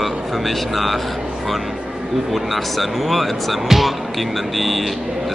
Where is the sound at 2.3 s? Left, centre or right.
Centre.